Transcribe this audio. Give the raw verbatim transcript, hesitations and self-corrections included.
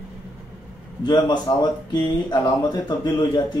जो है मसावत की अलामतें तब्दील हो जाती।